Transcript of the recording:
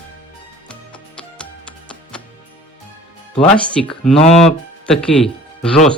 Пластик, но такий жорсткий.